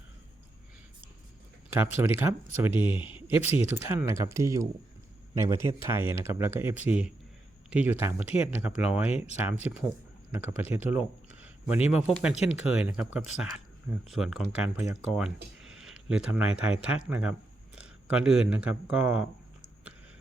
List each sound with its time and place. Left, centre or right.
1.7 s speech: centre
2.7 s speech: left
3.2 s speech: centre